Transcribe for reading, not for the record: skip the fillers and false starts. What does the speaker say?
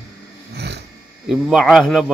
Imma'a na.